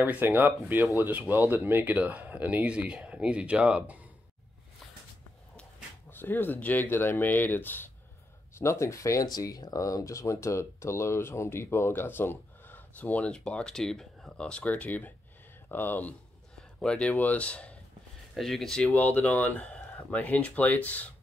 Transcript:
Everything up and be able to just weld it and make it an easy job. So here's the jig that I made. It's nothing fancy. Just went to Lowe's, Home Depot, and got some 1-inch box tube, square tube. What I did was, as you can see, welded on my hinge plates.